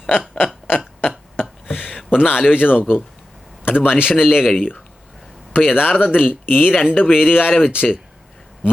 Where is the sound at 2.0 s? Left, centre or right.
Left.